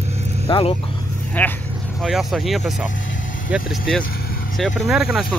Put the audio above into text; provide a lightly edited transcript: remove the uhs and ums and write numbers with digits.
Tá louco. É, olha a sojinha, pessoal. Que tristeza. Isso aí é o primeiro que nós plantamos.